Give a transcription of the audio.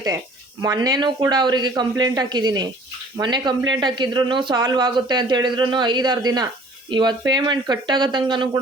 ಮೊನ್ನೆನೂ ಕೂಡ ಅವರಿಗೆ ಕಂಪ್ಲೇಂಟ್ ಹಾಕಿದ್ದೀನಿ. ಮೊನ್ನೆ ಕಂಪ್ಲೇಂಟ್ ಹಾಕಿದ್ರು ಸಾಲ್ವ್ ಆಗುತ್ತೆ ಅಂತ ಹೇಳಿದ್ರು 5-6 ದಿನ. ಇವತ್ತು ಪೇಮೆಂಟ್ ಕಟ್ಟಾಗೋ ತನಕನೂ ಕೂಡ.